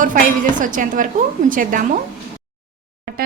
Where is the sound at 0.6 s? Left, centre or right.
Right.